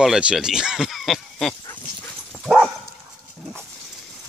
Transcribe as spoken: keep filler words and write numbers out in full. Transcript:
Polecieli.